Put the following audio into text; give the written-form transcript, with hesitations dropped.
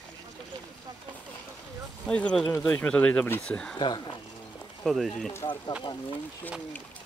No i zobaczymy, dojdźmy do tej tablicy. Tak. Podejdź. Karta pamięci.